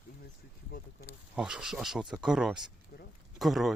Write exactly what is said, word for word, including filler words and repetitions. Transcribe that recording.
Думаю, це хіба то карась? А що, а що це? Карась. Карась? Карась.